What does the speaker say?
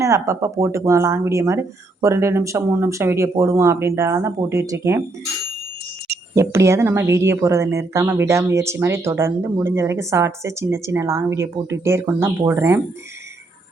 அப்பப்போ போட்டுக்குவோம். Long video மாதிரி ஒரு 2 நிமிஷம் 3 நிமிஷம் வீடியோ போடுவோம் அப்படின்றதால தான் போட்டுட்ருக்கேன். எப்படியாவது நம்ம வீடியோ போடுறதை நிறுத்தாமல் விடாமுயற்சி மாதிரி தொடர்ந்து முடிஞ்ச வரைக்கும் ஷார்ட்ஸு சின்ன சின்ன லாங் வீடியோ போட்டுக்கிட்டே இருக்கணும்னு தான் போடுறேன்.